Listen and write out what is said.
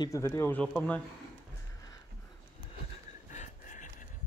Keep the videos up, haven't I?